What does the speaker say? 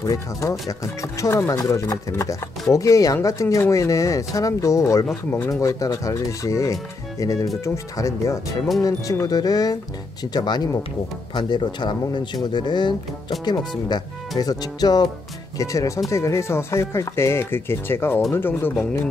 물에 타서 약간 죽처럼 만들어주면 됩니다. 먹이의 양 같은 경우에는 사람도 얼마큼 먹는 거에 따라 다르듯이 얘네들도 조금씩 다른데요. 잘 먹는 친구들은 진짜 많이 먹고 반대로 잘 안 먹는 친구들은 적게 먹습니다. 그래서 직접 개체를 선택을 해서 사육할 때 그 개체가 어느 정도 먹는